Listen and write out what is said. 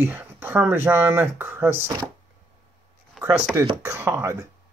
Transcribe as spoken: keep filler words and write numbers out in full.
Parmesan crust, crusted cod.